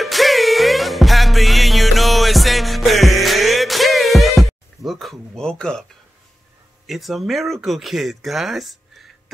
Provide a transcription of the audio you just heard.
Happy and you know it, say AP. Look who woke up. It's a miracle kid, guys.